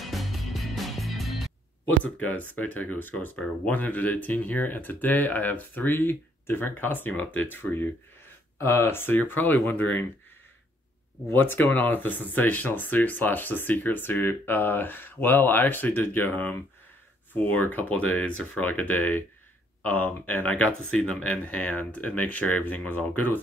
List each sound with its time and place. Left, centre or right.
0.0 s music: centre
2.0 s speech: left
8.5 s speech: left
11.2 s speech: left